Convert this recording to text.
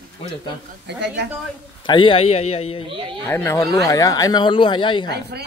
¿Dónde está? Ahí está, ahí está. Ahí, ahí, ahí, ahí, ahí. Hay mejor luz allá, hay mejor luz allá, hija.